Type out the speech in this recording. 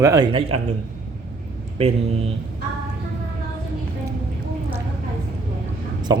และอะไรอีกนะอีกอันหนึ่ง เป็น ทางร้านเราจะมีเป็นกุ้งแล้วก็ไก่สองตัวนะคะ สอง